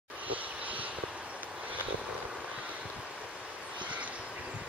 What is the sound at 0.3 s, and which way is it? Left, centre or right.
Vehicle, right.